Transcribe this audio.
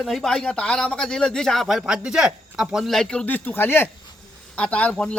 નહીં બાઈક, આ ટાયર આમાં કા જઈ દઈશ, આ ભાઈ ફાટ છે. આ ફોન લાઈટ કરું દઈશ, તું ખાલી હે. આ ટાયર ફોન.